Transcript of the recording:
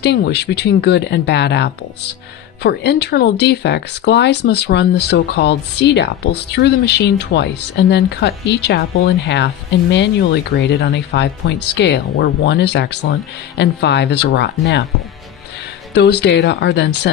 Distinguish between good and bad apples. For internal defects, Glize must run the so-called seed apples through the machine twice and then cut each apple in half and manually grade it on a 5-point scale where 1 is excellent and 5 is a rotten apple. Those data are then sent